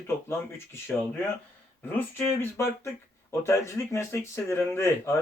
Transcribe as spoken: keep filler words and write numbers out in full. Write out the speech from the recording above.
Toplam üç kişi alıyor. Rusça'ya biz baktık. Otelcilik meslek liselerinde.